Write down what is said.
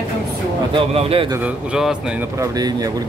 Этом все. А то обновляют это ужасное направление.